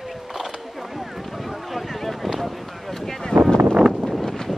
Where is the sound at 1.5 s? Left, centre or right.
Centre.